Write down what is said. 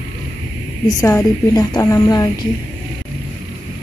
Bisa dipindah tanam lagi.